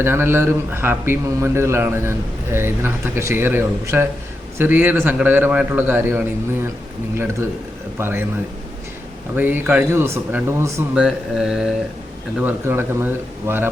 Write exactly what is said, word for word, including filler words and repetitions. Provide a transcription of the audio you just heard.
ഞാനെല്ലാവരും happy മൂമെൻറ്റുകളാണ് ഞാൻ ഏഹ്, ഇതിനകത്തൊക്കെ share ചെയ്യുള്ളൂ. പക്ഷേ ചെറിയൊരു സങ്കടകരമായിട്ടുള്ള കാര്യമാണ് ഇന്ന് ഞാൻ നിങ്ങളുടെ അടുത്ത് പറയുന്നത്. അപ്പോൾ ഈ കഴിഞ്ഞ ദിവസം, രണ്ട് മൂന്ന് ദിവസം മുമ്പേ ഏഹ്, എന്റെ വർക്ക് നടക്കുന്നത് വാരാ.